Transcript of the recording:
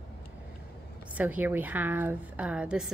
So here we have, this